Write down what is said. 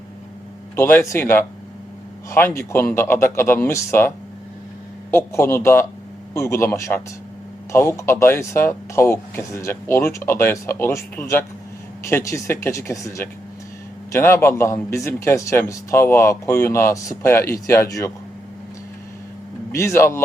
Dolayısıyla hangi konuda adak adanmışsa o konuda uygulama şart. Tavuk adayıysa tavuk kesilecek. Oruç adayıysa oruç tutulacak. Keçi ise keçi kesilecek. Cenab-ı Allah'ın bizim keseceğimiz tavuğa, koyuna, sıpaya ihtiyacı yok. Biz Allah